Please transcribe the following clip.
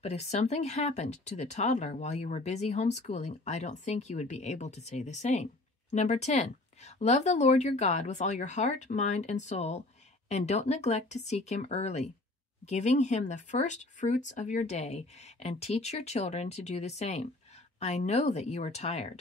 But if something happened to the toddler while you were busy homeschooling, I don't think you would be able to say the same. Number 10, love the Lord your God with all your heart, mind, and soul, and don't neglect to seek him early, giving him the first fruits of your day, and teach your children to do the same. I know that you are tired.